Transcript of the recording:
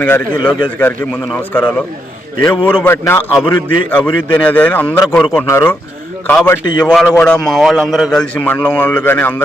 గారికి, లోకేష్ గారికి ముందు నమస్కారాలు. ఏ ఊరు పట్టినా అభివృద్ధి అభివృద్ధి అనేది అందరూ కోరుకుంటున్నారు. కాబట్టి ఇవాళ కూడా మా వాళ్ళందరూ కలిసి మండలం వాళ్ళు కానీ అందరూ.